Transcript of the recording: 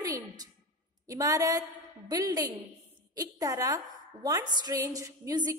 इमारत, बिल्डिंग। इकतारा, one strange music.